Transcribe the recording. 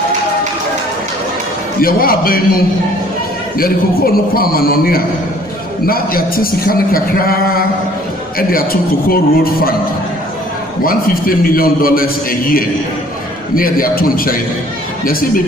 Yɛwɔ aban mu, yɛde kokoo no kɔ amanɔne a, na yɛate sika no kakraa de ato Cocoa Road Fund, $150 million a year, ne yɛde ato nkyɛn. Yɛsɛ.